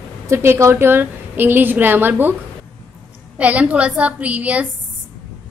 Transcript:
So take out your English grammar book. पहले हम थोड़ा सा प्रीवियस